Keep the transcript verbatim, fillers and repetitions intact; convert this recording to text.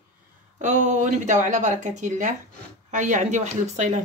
ونبداو على بركة الله. هيا عندي واحد البصيله.